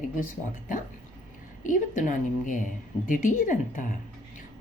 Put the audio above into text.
ಎಲ್ಲರಿಗೂ ಸ್ವಾಗತ. ಇವತ್ತು ನಾನು ನಿಮಗೆ ದಿಢೀರಂತ.